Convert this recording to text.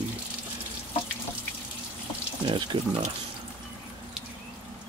That's good enough.